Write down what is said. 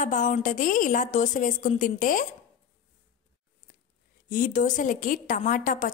బాగుంటుంది ఇలా దోశ వేసుకుని తింటే. ఈ దోశలకి టమాటా.